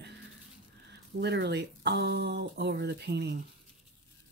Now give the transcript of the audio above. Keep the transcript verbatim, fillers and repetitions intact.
Literally all over the painting.